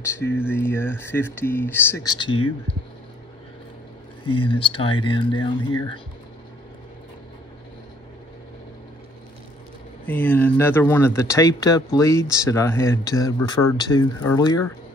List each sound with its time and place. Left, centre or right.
0.1 s speech: centre
4.3 s speech: left
10.0 s speech: centre